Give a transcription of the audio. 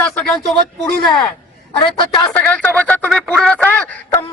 सगळ्यांसोबत पुढून आहे. अरे, तर त्या सगळ्यांसोबत जर तुम्ही पुढे नसाल तर.